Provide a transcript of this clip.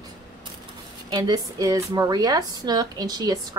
And this is Maria Snook, and she is